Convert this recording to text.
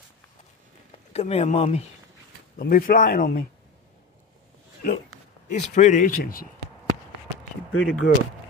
Come here, mommy. Don't be flying on me. Look, it's pretty, isn't she? She's a pretty girl.